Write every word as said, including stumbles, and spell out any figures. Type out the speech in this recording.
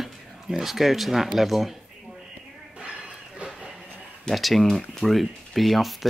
Let's go to that level, letting Ruby off the